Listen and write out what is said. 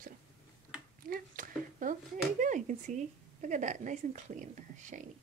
So yeah, well, there you go. You can see, look at that, nice and clean, shiny.